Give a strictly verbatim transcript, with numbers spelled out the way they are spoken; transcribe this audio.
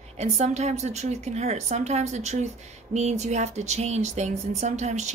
And sometimes the truth can hurt. Sometimes the truth means you have to change things, and sometimes